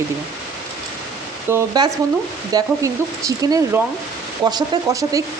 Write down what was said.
দিলাম। তো ব্যাস বন্ধু, দেখো কিন্তু চিকেনের রং কষাতে কষাতেই।